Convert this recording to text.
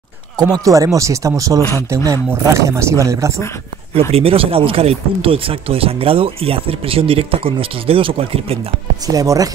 ¿Cómo actuaremos si estamos solos ante una hemorragia masiva en el brazo? Lo primero será buscar el punto exacto de sangrado y hacer presión directa con nuestros dedos o cualquier prenda. Si la hemorragia